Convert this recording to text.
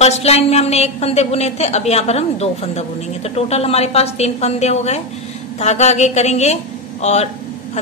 First line में हमने एक फंदे बुने थे, अब यहाँ पर हम दो फंदा बुनेंगे। तो टोटल हमारे पास 3 फंदे हो गए। धागा आगे करेंगे और।